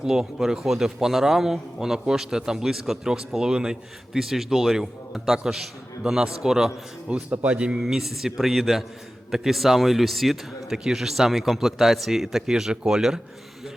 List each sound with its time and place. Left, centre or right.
0.0 s a man's voice: centre
7.3 s a man's voice: right
7.8 s speech: centre